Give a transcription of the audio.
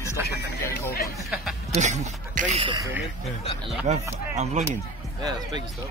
Stop them from getting cold ones. Beggy, stop filming. Hello? I'm vlogging. Yeah, it's Beggy, stop.